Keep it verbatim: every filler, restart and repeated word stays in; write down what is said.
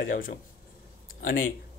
જાઓ છો અને.